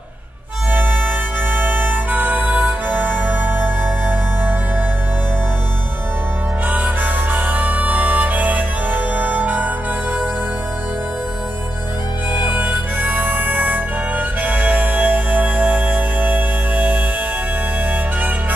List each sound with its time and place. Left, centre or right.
0.7 s music: right
6.7 s harmonica: right
12.4 s harmonica: right